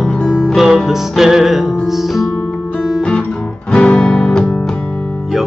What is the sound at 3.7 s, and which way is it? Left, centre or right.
Music, centre.